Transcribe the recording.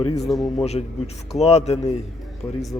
По-різному може бути вкладений, по-різному.